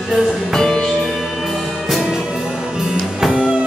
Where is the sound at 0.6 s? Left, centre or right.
Centre.